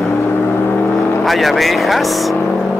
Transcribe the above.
Hay abejas.